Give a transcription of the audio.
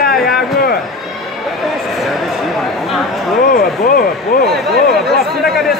Iago. Boa, boa, boa, boa, boa. Afunda a cabeça.